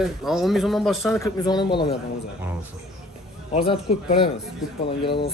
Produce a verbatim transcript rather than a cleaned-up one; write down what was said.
o'n ming so'mdan boshlanadi, qirq ming so'mdan bolam yapamiz. Arzon ko'p beramiz. Ko'p bilan keladigan.